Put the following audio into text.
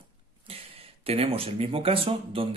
Tenemos el mismo caso donde